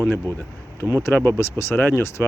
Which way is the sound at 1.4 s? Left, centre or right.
Left.